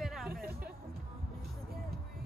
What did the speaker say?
Happen.